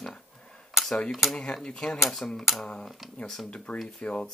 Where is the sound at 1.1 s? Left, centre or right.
Centre.